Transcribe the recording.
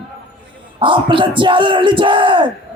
আপনাদের চেয়ারের নিচে।